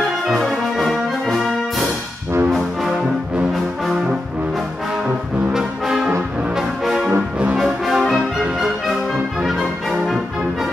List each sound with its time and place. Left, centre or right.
0.3 s brass instrument: centre
2.5 s music: centre
5.5 s brass instrument: centre
7.1 s brass instrument: right
7.5 s music: centre